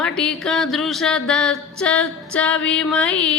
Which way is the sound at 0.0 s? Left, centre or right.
Centre.